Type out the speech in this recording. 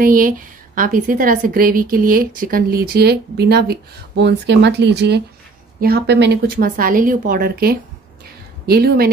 नहीं है। आप इसी तरह से ग्रेवी के लिए चिकन लीजिए, बिना बोन्स के मत लीजिए। यहाँ पे मैंने कुछ मसाले लिए पाउडर के, ये लियो मैंने।